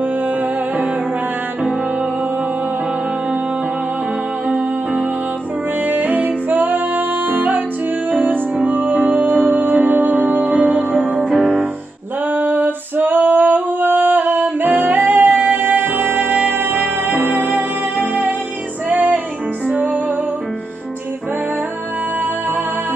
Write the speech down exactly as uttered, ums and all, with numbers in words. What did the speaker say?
An offering far too small. Love so amazing, so divine.